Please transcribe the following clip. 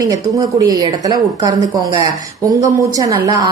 நீங்க தூங்கக்கூடிய இடத்துல உட்கார்ந்துக்கோங்க. உங்க மூச்சை நல்லா